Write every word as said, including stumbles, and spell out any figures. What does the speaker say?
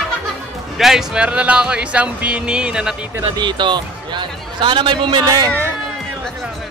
Guys, meron na lang ako isang beanie na natitira dito. Yan. Sana may bumili.